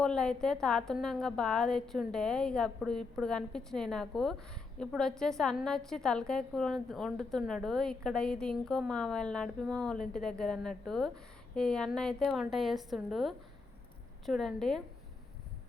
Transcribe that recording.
కోళ్ళు అయితే తాతుండగా బాగా తెచ్చుండే, ఇక అప్పుడు ఇప్పుడు కనిపించినాయి నాకు. ఇప్పుడు వచ్చేసి అన్న వచ్చి తలకాయ కూర వండుతున్నాడు. ఇక్కడ ఇది ఇంకో మామ నడిపి మామ వాళ్ళ ఇంటి దగ్గర అన్నట్టు. ఈ అన్న అయితే వంట చేస్తుండు చూడండి.